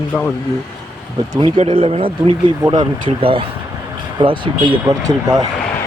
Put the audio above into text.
தான் வருது. இப்போ துணி கடையில் வேணால் துணி பை போட ஆரம்பிச்சிருக்கா, பிளாஸ்டிக் பையை குறைச்சிருக்கா.